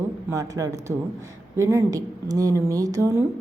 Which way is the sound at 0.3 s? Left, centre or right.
Centre.